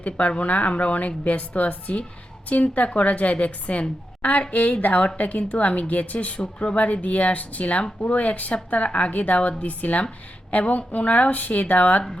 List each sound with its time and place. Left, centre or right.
0.0 s a woman's voice: left
6.4 s speech: left
6.7 s a woman's voice: left